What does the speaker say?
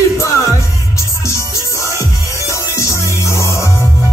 Five.